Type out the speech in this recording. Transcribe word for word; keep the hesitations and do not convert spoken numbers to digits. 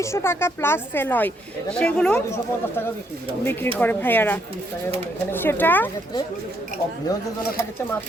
টাকা plus sell হয়, সেগুলো দুশো পঞ্চাশ টাকা বিক্রি করি আমরা। বিক্রি করে ভাইয়ারা। তিরিশ টাকা এরকম এখানে। সেটা? সেক্ষেত্রে ভিউয়ারদের জন্য থাকছে মাত্র।